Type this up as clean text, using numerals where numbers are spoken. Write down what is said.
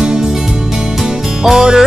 Order.